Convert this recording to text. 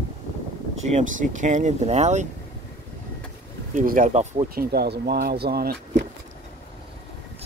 GMC Canyon Denali. Vehicle's got about 14,000 miles on it.